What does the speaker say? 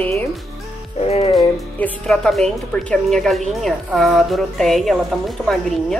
Esse tratamento, porque a minha galinha, a Doroteia, ela tá muito magrinha.